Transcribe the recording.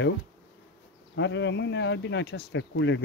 Ar rămâne albina această culegătoare.